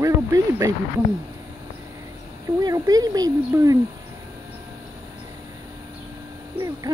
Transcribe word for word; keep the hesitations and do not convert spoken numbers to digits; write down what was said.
Little bitty baby bunny. Little bitty baby bunny. Little.